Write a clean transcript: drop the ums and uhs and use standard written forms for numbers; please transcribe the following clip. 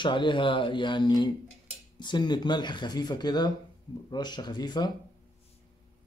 عليها يعني سنة ملح خفيفة كده، رشة خفيفة.